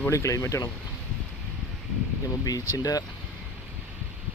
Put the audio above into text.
അടിപൊളി ക്ലൈമറ്റാണ്. നമ്മൾ ബീച്ചിന്റെ.